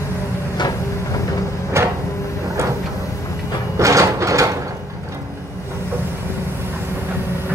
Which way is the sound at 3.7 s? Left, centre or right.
Right.